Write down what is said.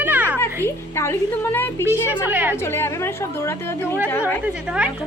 না থাকি তাহলে কিন্তু মনে হয় পিছিয়ে চলে যাবে, মানে সব দৌড়াতে দৌড়াতে দৌড়াতে যেতে হয়।